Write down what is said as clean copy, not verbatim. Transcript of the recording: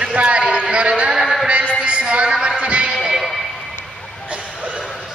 Prepari Loredana Lopresti, Soana Martinengo.